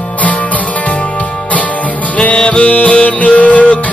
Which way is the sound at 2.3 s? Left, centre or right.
Left.